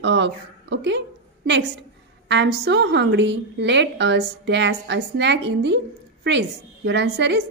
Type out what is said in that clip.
Of. Okay. Next, I am so hungry. Let us dash a snack in the fridge. Your answer is